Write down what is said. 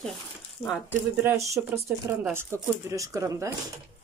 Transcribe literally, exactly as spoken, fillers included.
А, ты выбираешь еще простой карандаш. Какой берешь карандаш?